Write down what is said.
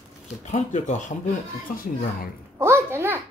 パンっていうか半分お菓子みたいなの。おいじゃない。